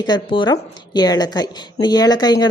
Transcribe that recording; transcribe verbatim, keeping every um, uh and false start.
கற்பூரம், ஏலக்காய். இந்த ஏலக்காய்ங்கிறது.